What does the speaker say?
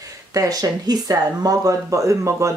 Teljesen hiszel magadba, önmagadba.